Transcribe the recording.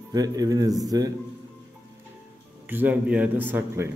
ve evinizde güzel bir yerde saklayın.